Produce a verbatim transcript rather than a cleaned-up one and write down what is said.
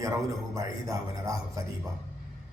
യറൗനഹു ബഈദ വനറാഹു ഖരീബ.